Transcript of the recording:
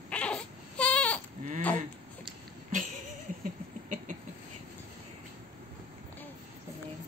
Saan na yun?